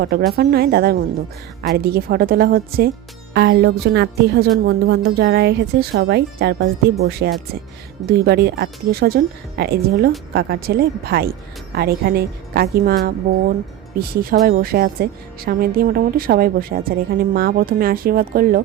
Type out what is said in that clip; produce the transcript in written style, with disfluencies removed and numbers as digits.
Photographer নয়, দাদার বন্ধু। আর এদিকে ফটো তোলা হচ্ছে। আর লোকজন, আত্মীয় স্বজন, বন্ধুবান্ধব যারা এসেছে সবাই চারপাশ দিয়ে বসে আছে। দুই বাড়ির আত্মীয় স্বজন, আর এই যে হলো কাকার ছেলে ভাই। আর এখানে কাকিমা, বোন, পিসি সবাই বসে আছে। সামনে দিয়ে মোটামুটি সবাই বসে আছে। আর এখানে মা প্রথমে আশীর্বাদ করলো।